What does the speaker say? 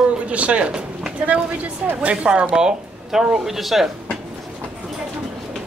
What we just said. Tell her what we just said. Hey, Fireball. Tell her what we just said.